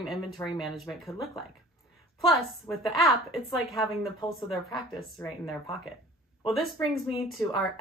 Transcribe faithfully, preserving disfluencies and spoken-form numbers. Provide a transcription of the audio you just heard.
Inventory management could look like. Plus, with the app, it's like having the pulse of their practice right in their pocket. Well, this brings me to our